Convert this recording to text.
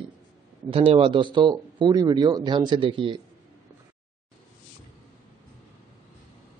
धन्यवाद दोस्तों, पूरी वीडियो ध्यान से देखिए।